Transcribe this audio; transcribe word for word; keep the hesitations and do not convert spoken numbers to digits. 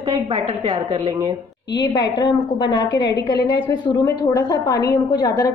इसका एक बैटर तैयार कर लेंगे। ये बैटर हमको बना के रेडी कर लेना है। इसमें शुरू में थोड़ा सा पानी हमको ज़्यादा।